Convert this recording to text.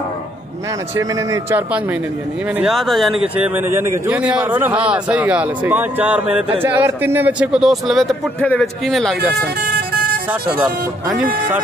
मैं ना 6 महीने नहीं, 4-5 महीने दी नहीं, इवें नहीं। ज्यादा यानी कि 6 महीने, यानी कि झूठ मारो ना। हां, सही गल है, सही। 5-4 महीने। अच्छा, अगर तिन्ने बच्चे को दोस्त लवे ते पुट्ठे दे विच किवें लग जासन? 60,000। हां जी।